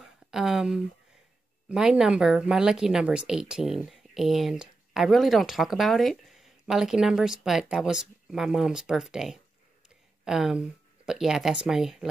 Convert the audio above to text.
My lucky number is 18, and I really don't talk about it, my lucky numbers, but that was my mom's birthday. But yeah, that's my